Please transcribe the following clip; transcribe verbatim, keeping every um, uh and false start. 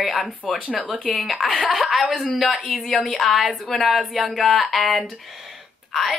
Unfortunate looking. I was not easy on the eyes when I was younger, and I,